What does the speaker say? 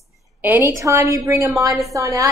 Anytime you bring a minus sign out,